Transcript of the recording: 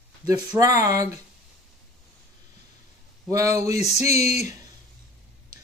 The frog, well, we see.